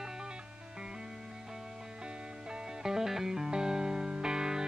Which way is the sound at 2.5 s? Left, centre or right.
Centre.